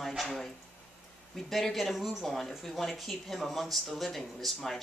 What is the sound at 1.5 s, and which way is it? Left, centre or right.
Speech, centre.